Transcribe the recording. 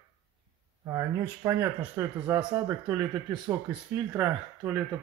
Не очень понятно, что это за осадок, то ли это песок из фильтра, то ли это